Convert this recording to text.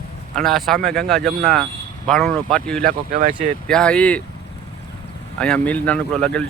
અને આ સામે ગંગા જમના ભાણોનો પાટિયો ઇલાકો કહેવાય છે, ત્યાં એ અહીંયા મિલ નાનકડો લાગેલું.